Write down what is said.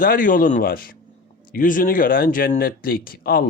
Yolun var. Yüzünü gören cennetlik.